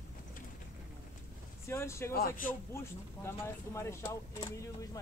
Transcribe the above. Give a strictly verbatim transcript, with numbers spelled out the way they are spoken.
Senhores, chegamos aqui ao busto da, do Marechal Emílio Luiz.